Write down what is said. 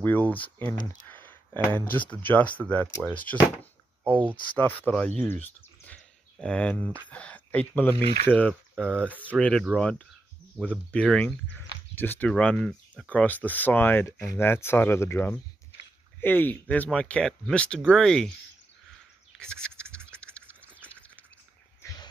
Wheels in and just adjusted that way. It's just old stuff that I used. And 8mm threaded rod with a bearing just to run across the side and that side of the drum. Hey, there's my cat, Mr. Gray.